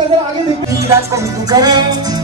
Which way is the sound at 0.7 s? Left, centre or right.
Centre.